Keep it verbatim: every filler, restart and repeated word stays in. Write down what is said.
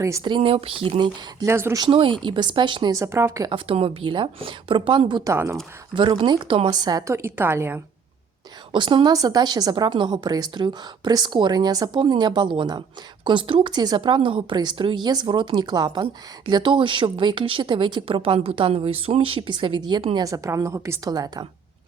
Пристрій необхідний для зручної і безпечної заправки автомобіля пропан-бутаном. Виробник Томасетто, Італія. Основна задача заправного пристрою – прискорення заповнення балона. В конструкції заправного пристрою є зворотній клапан для того, щоб виключити витік пропан-бутанової суміші після від'єднання заправного пістолета.